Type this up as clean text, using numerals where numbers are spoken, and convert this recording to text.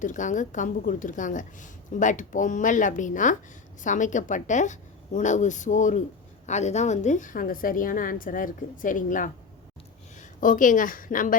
கொடுத்துருக்காங்க, கம்பு கொடுத்துருக்காங்க. பட் பொம்மல் அப்படின்னா சமைக்கப்பட்ட உணவு, சோறு. அதுதான் வந்து அங்கே சரியான ஆன்சராக இருக்குது. சரிங்களா? ஓகேங்க. நம்பர்.